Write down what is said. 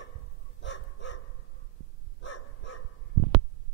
(no speech)